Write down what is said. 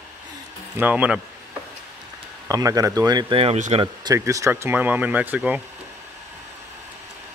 No, I'm not gonna do anything. I'm just gonna take this truck to my mom in Mexico.